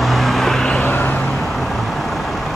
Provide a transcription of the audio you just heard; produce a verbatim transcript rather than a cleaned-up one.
(no speech)